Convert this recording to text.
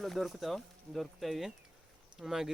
దొరుకుతాయి. మా.